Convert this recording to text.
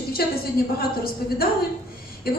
Дівчата сьогодні багато розповідали. І ви